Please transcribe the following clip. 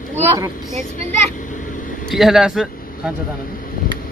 O'tiribmiz. Nechi pulda? Piyolasi qanchadan edi?